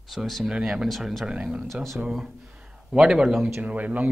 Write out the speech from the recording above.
So similarly यहाँ पनि certain certain angle हुन्छ। So what about longitudinal wave?